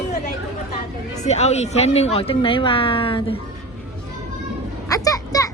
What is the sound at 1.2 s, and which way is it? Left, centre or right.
Speech, left.